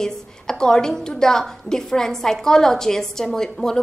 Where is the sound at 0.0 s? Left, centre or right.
Centre.